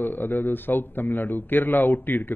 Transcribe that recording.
அதாவது சவுத் தமிழ்நாடு, கேரளா ஒட்டி இருக்க.